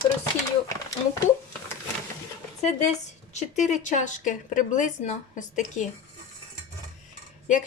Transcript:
Просію муку. Це десь 4 чашки приблизно ось такі.